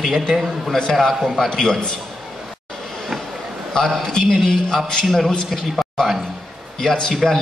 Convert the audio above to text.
Prieteni, bună seara, compatrioți! At imeni apshinã ruscã hlipavani, iatsi bea.